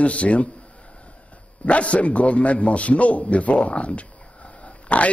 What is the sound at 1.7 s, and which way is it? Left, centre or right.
A man's voice, left.